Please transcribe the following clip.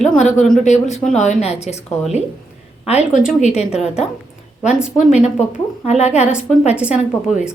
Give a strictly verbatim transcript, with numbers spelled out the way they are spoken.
మరొక రెండు టేబుల్ స్పూన్లు ఆయిల్ని యాడ్ చేసుకోవాలి. ఆయిల్ కొంచెం హీట్ అయిన తర్వాత వన్ స్పూన్ మినపప్పు, అలాగే అర స్పూన్ పచ్చిశనగపప్పు వేసుకోవాలి.